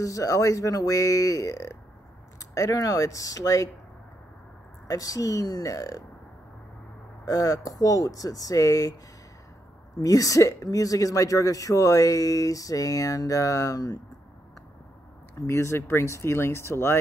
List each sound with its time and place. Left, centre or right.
0.0 s speech: left
4.8 s a woman's voice: left
7.2 s a woman's voice: left
9.9 s a woman's voice: left
15.3 s speech: left